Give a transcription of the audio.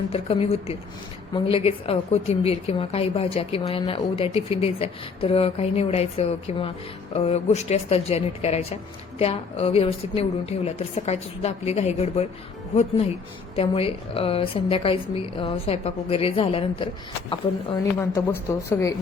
नंतर कमी होतील. मग लगेच कोथिंबीर किंवा काही भाज्या किंवा यांना उद्या टिफिन द्यायचा आहे तर काही निवडायचं किंवा गोष्टी असतात ज्या नीट करायच्या, त्या व्यवस्थित निवडून ठेवल्या तर सकाळची सुद्धा आपली घाई गडबड होत नाही. त्यामुळे संध्याकाळीच मी स्वयंपाक वगैरे झाल्यानंतर आपण निवांत बसतो सगळे.